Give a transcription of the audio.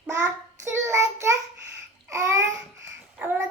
ബാക്കിയുള്ളൊക്കെ നമ്മൾ.